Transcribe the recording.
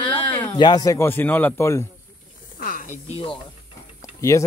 Ya se cocinó la tol. Ay, Dios. Y ese